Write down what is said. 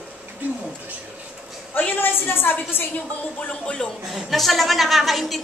Di mo siya. O yun ang sinasabi ko sa inyo, bumubulong-bulong, na siya lang ang nakakaintindi.